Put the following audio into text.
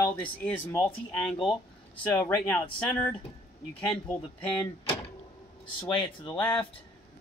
This is multi-angle, so right now it's centered. You can pull the pin, sway it to the left.